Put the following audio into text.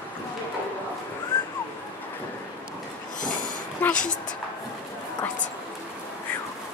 Nej, shit. Godt.